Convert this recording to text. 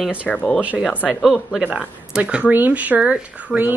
Is terrible. We'll show you outside. Oh, look at that. The cream shirt, cream.